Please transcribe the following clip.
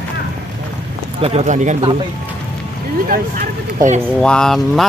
Lagi pertandingan, bro. Panas.